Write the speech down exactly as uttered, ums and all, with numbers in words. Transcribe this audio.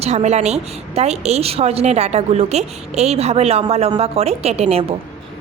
ঝামেলা নেই। তাই এই সজনে ডাঁটাগুলোকে এইভাবে লম্বা লম্বা করে কেটে নেব।